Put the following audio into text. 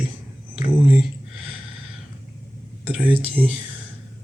Другий, третій.